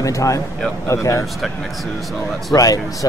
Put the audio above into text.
In time? Yep. And then there's tech mixes and all that stuff too. So.